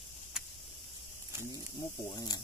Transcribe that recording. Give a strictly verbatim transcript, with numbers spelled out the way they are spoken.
Ini mupu ini.